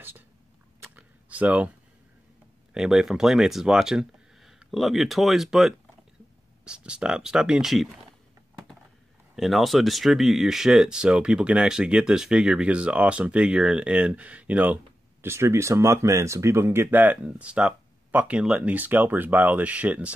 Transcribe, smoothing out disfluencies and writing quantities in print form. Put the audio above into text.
So, if anybody from Playmates is watching, I love your toys, but stop being cheap. And also distribute your shit so people can actually get this figure because it's an awesome figure, and you know, distribute some Muckman so people can get that and stop fucking letting these scalpers buy all this shit and